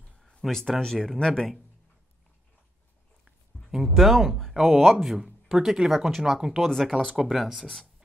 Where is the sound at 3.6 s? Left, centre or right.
Left.